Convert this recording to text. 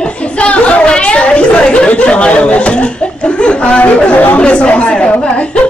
So Ohio? He's like, Which Ohio mission? Columbus, Ohio.